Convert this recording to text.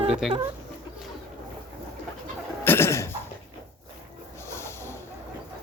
Everything.